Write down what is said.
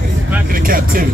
Back into captivity.